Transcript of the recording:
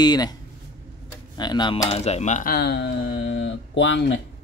Này. Đấy, làm giải mã quang này.